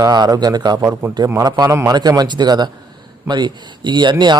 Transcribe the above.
ఆరోగ్యాన్ని కాపాడుకుంటే మన పానం మనకే మంచిది కదా. మరి ఇవన్నీ.